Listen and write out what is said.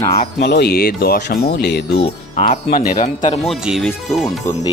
ఆత్మలో ఏ దోషము లేదు. ఆత్మ నిరంతరము జీవిస్తూ ఉంటుంది.